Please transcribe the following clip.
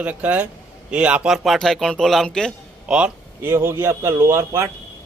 रखा है। ये अपर पार्ट है कंट्रोल आर्म के और ये हो गया आपका लोअर पार्ट।